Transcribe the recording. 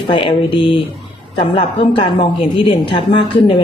ไฟ LED สำหรับเพิ่มการมองเห็นที่เด่นชัดมากขึ้นใน